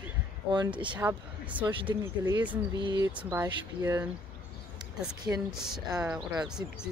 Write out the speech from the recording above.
Und ich habe solche Dinge gelesen, wie zum Beispiel das Kind oder sie